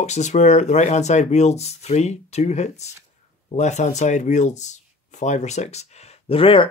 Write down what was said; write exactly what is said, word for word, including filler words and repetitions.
Is where the right hand side wields three, two hits. The left hand side wields five or six. The rare.